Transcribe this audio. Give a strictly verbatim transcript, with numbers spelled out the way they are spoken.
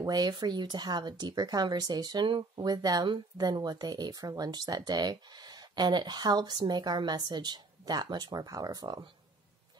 Way for you to have a deeper conversation with them than what they ate for lunch that day. And it helps make our message that much more powerful.